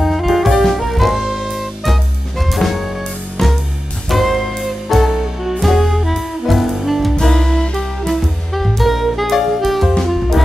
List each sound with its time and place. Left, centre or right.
0.0 s music: centre
4.1 s music: centre
7.3 s music: centre
8.1 s music: centre